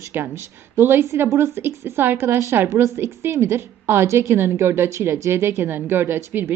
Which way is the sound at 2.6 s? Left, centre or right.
Right.